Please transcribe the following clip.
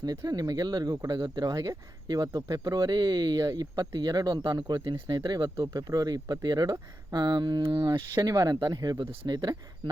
ಸ್ನೇಹಿತರೆ, ನಿಮಗೆಲ್ಲರಿಗೂ ಕೂಡ ಗೊತ್ತಿರೋ ಹಾಗೆ ಇವತ್ತು ಫೆಬ್ರವರಿ 22 ಅಂತ ಅಂದ್ಕೊಳ್ತೀನಿ ಸ್ನೇಹಿತರೆ. ಇವತ್ತು ಫೆಬ್ರವರಿ 22 ಶನಿವಾರ ಅಂತಲೇ ಹೇಳ್ಬೋದು ಸ್ನೇಹಿತರೆ.